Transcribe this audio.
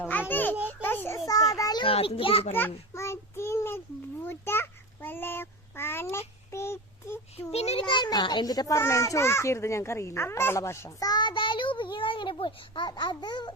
അതെ, പക്ഷെ സാധാ. കാത്തും പറയുന്നു. പിന്നെ ഒരു കാര്യം. ആ, എന്നിട്ട് പറഞ്ഞേന്ന് ചോദിക്കരുത്, ഞങ്ങൾക്കറിയില്ല അവളെ ഭാഷ. സാധാ ലൂപിക്ക് അങ്ങനെ പോയി. അത്.